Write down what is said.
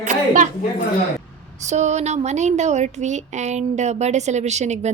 ಬಾ. ಸೊ ನಾವು ಮನೆಯಿಂದ ಹೊರಟ್ವಿ ಆ್ಯಂಡ್ ಬರ್ಡೇ ಸೆಲೆಬ್ರೇಷನಿಗೆ.